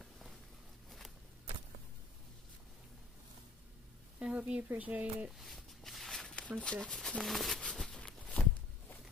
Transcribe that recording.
I hope you appreciate it. One sec.